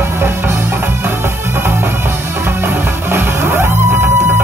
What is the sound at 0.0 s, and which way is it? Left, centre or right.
Music, right.